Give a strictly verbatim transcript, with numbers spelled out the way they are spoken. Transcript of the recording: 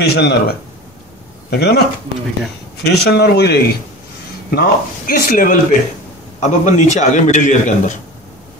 Facial nerve है, देख रहे हो ना, ठीक है, फेशियल नर्व वही रहेगी ना। इस लेवल पे अब अपन नीचे आ गए मिडिल ईयर के अंदर।